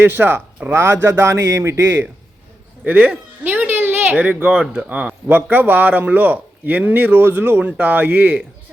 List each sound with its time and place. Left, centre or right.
0.0 s a man's voice: right
3.4 s a sound: right
4.4 s a man's voice: centre